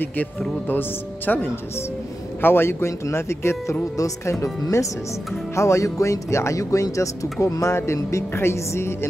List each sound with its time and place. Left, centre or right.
0.7 s speech: left
3.9 s speech: left